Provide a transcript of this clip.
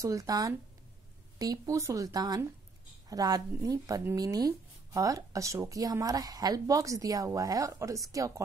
सुल्तान, टीपू सुल्तान, रानी पद्मिनी और अशोक। ये हमारा हेल्प बॉक्स दिया हुआ है और इसके।